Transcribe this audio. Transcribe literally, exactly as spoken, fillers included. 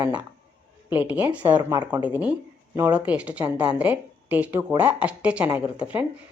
ಪ್ಲೇಟಿಗೆ ಸರ್ವ್ ಮಾಡ್ಕೊಂಡಿದ್ದೀನಿ. ನೋಡೋಕ್ಕೆ ಎಷ್ಟು ಚೆಂದ ಅಂದರೆ ಟೇಸ್ಟು ಕೂಡ ಅಷ್ಟೇ ಚೆನ್ನಾಗಿರುತ್ತೆ ಫ್ರೆಂಡ್.